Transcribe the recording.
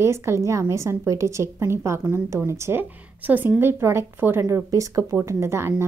Days கழிஞ்சு Amazon போயிட்டு check பண்ணி பார்க்கணுன்னு தோணுச்சு. So single product 400 ருபீஸ்க்கு போட்டிருந்தது. அண்ணா.